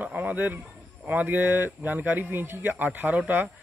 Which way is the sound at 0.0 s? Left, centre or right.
Right.